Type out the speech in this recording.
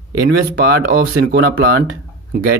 In which part of cinchona plant get